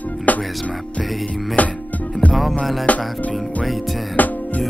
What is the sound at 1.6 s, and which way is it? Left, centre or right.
Music, left.